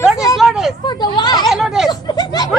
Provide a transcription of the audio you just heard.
Lourdes, Lourdes. For the what? Okay, Lourdes.